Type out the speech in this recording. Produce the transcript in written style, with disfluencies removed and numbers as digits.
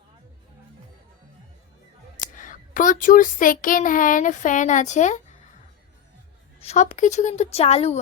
প্রচুর second hand fan আছে, সব কিছু কিন্তু চালু।